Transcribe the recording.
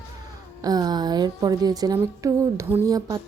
এরপরে দিয়েছিলাম একটু ধনিয়া পাতা।